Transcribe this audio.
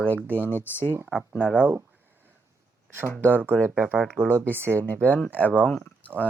দিয়ে নিচ্ছি। আপনারাও সুন্দর করে পেপারগুলো বিছিয়ে নেবেন এবং।